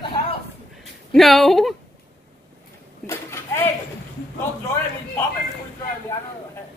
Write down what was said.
The house. No. Hey, don't throw it at me. Pop it before you throw it at me. I don't know.